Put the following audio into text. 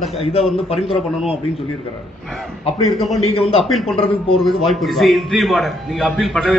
இதை வந்து பரிந்துரை பண்ணணும் அப்படின்னு சொல்லியிருக்கிறாரு. அப்படி இருக்கும்போது நீங்க வந்து அப்பீல் பண்றதுக்கு போறதுக்கு வாய்ப்பு இருக்கா? இன்ட்ரீம் ஆர்டர், நீங்க அப்பீல் பண்ணவே.